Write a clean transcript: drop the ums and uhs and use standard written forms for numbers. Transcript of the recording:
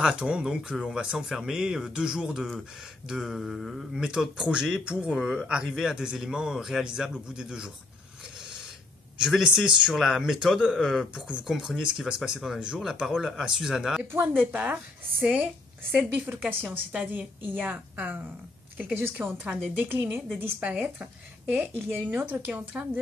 Marathon, donc on va s'enfermer 2 jours de méthode projet pour arriver à des éléments réalisables au bout des 2 jours. Je vais laisser sur la méthode, pour que vous compreniez ce qui va se passer pendant les jours, la parole à Susanna. Le point de départ, c'est cette bifurcation, c'est-à-dire il y a quelque chose qui est en train de décliner, de disparaître, et il y a une autre qui est en train.